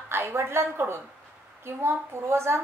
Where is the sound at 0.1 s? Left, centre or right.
Right.